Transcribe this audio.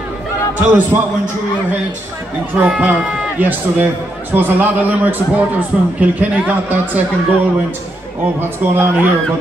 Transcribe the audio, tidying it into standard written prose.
Tell us what went through your head in Croke Park yesterday. I suppose a lot of Limerick supporters when Kilkenny got that second goal went, oh, what's going on here? But